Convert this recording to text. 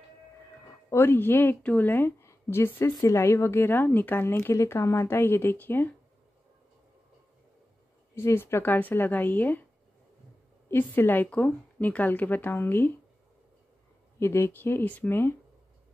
और ये एक टूल है जिससे सिलाई वगैरह निकालने के लिए काम आता है। ये देखिए, इसे इस प्रकार से लगाइए। इस सिलाई को निकाल के बताऊंगी। ये देखिए, इसमें।